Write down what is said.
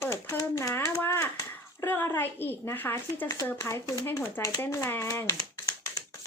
ปิดเพิ่มนะว่าเรื่องอะไรอีกนะคะ ที่จะเซอร์ไพรส์คุณให้หัวใจเต้นแรง